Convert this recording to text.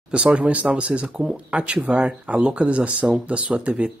Pessoal, hoje eu vou ensinar vocês a como ativar a localização da sua TV.